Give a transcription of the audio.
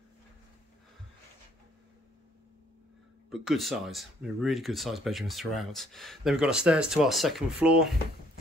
But good size, really good size bedrooms throughout. Then we've got our stairs to our second floor.